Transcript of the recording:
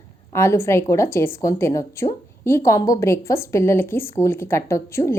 Aloo fry కూడా చేసుకొని తినొచ్చు. ఈ కాంబో బ్రేక్ఫాస్ట్ పిల్లలకి స్కూల్కి కట్టొచ్చు.